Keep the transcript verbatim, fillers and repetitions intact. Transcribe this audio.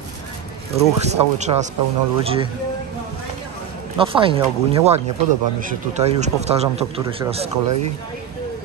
Ruch cały czas, pełno ludzi. No fajnie ogólnie, ładnie, podoba mi się tutaj. Już powtarzam to któryś raz z kolei.